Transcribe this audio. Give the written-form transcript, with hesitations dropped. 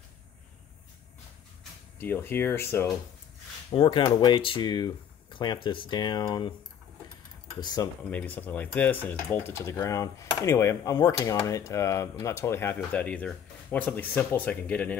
deal here. So I'm working out a way to clamp this down with maybe something like this and just bolt it to the ground. Anyway, I'm working on it. I'm not totally happy with that either. I want something simple so I can get it in.